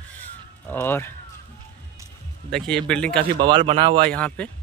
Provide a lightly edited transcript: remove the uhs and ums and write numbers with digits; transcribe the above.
और देखिए बिल्डिंग काफ़ी बवाल बना हुआ है यहाँ पे।